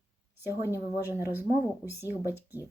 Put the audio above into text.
Сьогодні вивожу на розмову усіх батьків.